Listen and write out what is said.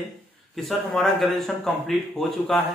कि सर हमारा graduation complete हो चुका है।